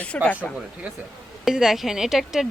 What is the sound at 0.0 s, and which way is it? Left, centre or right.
Speech, centre.